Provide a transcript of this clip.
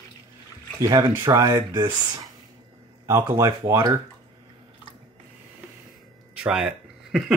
If you haven't tried this Alkalife water, try it.